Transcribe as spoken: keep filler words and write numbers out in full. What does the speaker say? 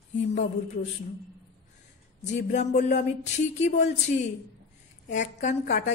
হিমবাবুর প্রশ্ন। জীবরাম বলল, আমি ঠিকই বলছি, এক কান কাটা।